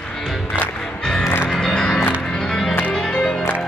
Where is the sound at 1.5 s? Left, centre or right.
Centre.